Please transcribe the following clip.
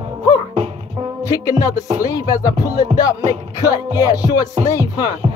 Whew. Kick another sleeve as I pull it up, make a cut, yeah, short sleeve, huh?